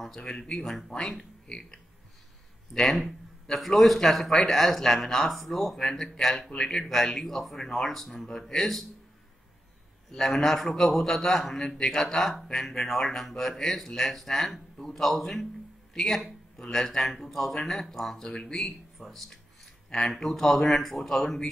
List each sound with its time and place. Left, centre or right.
0.0 s a man's voice: centre
10.1 s a man's voice: centre
18.6 s speech: centre